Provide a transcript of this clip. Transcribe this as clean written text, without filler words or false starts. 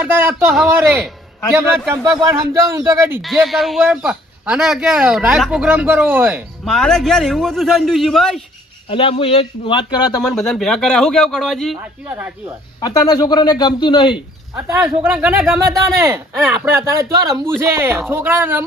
કરતા આજ તો હવારે કે પેલા ચંપકવાન સમજાવું, હું તો કે ડીજે કરવું હોય અને કે રાઈટ પ્રોગ્રામ કરવો હોય. મારે ઘેર એવું હતું સંજુજી ભાઈ. એટલે હું એક વાત કરવા તમને બધાને ભેગા કર્યા, હું કેવું કડવાજી? સાચી વાત, સાચી વાત. અત્યારના છોકરાને ગમતું નહીં. અત્યારે છોકરા કને ગમે તાને, અને આપણે અત્યારે ચો રમવું છે છોકરાને.